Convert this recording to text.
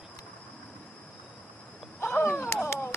Oh.